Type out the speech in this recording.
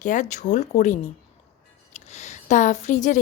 আর ঝোল করিনি। তা ফ্রিজে।